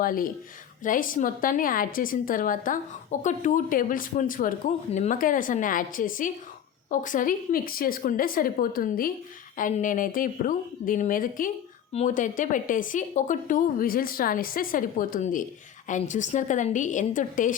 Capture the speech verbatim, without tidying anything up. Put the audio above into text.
Rice మొత్తాన్ని add చేసిన తర్వాత ఒక టూ టేబుల్ స్పూన్స్ వరకు నిమ్మకాయ రసాన్ని యాడ్ చేసి ఒకసారి మిక్స్ చేసుకుంటే సరిపోతుంది. అండ్ నేనైతే ఇప్పుడు దీని మీదకి మూత అయితే పెట్టేసి ఒక టూ విజిల్స్ రానిస్తే సరిపోతుంది. అండ్ చూస్తున్నారు కదండి, ఎంతో టేస్ట్.